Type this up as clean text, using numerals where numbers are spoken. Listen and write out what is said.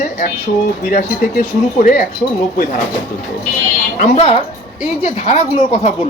182 থেকে শুরু করে 190 ধারা পর্যন্ত। আমরা এই যে ধারাগুলোর কথা বললাম।